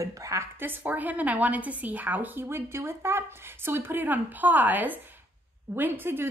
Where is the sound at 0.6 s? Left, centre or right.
Right.